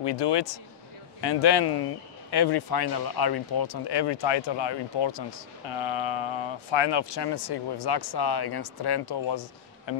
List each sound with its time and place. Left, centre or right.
0.0 s speech: left